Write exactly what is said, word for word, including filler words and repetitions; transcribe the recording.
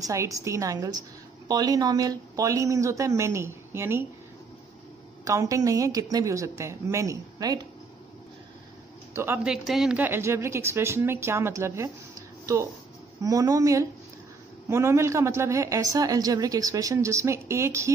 Sides, तीन angles. Polynomial, poly means होता है मेनी, यानी काउंटिंग नहीं है, कितने भी हो सकते हैं, मेनी, राइट। तो अब देखते हैं इनका एल्जेब्रिक एक्सप्रेशन में क्या मतलब है। तो मोनोमियल, मोनोमियल का मतलब है ऐसा एल्जेब्रिक एक्सप्रेशन जिसमें एक ही।